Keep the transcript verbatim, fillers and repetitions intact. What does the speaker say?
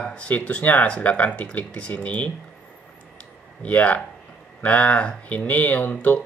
Situsnya, silakan diklik di sini. Ya. Nah, ini untuk